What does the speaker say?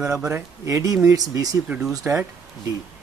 बराबर है। AD meets BC produced at D।